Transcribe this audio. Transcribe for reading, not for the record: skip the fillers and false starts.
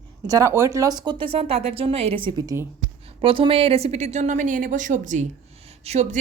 যারা weight loss করতে চান তাদের জন্য এই রেসিপিটি। প্রথমে এই রেসিপিটির জন্য আমি নিয়ে নেব সবজি।